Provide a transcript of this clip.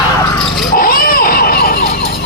ఆ!